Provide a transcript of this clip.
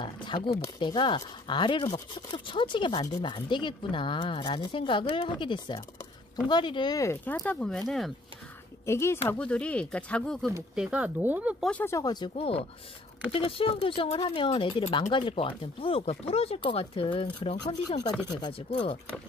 자구 목대가 아래로 막 축축 처지게 만들면 안 되겠구나 라는 생각을 하게 됐어요. 분갈이를 이렇게 하다 보면은 애기 자구들이, 그러니까 자구 그 목대가 너무 뻗어져 가지고 어떻게 수형 교정을 하면 애들이 망가질 것 같은, 그러니까 부러질 것 같은 그런 컨디션까지 돼가지고.